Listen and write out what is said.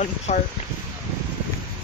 Park.